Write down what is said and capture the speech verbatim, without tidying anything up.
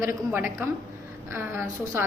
அனைவருக்கும் வணக்கம். ஸோ.